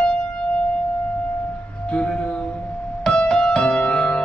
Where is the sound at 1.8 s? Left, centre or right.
Left.